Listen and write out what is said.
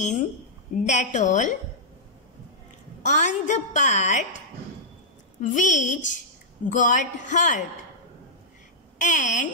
In Dettol on the part which got hurt and.